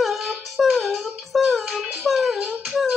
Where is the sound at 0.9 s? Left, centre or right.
Centre.